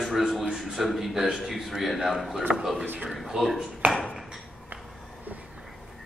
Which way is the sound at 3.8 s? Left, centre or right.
Right.